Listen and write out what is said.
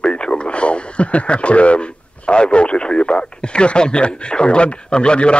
Beaten on the phone. But I voted for you back. Good on you. I'm glad you were.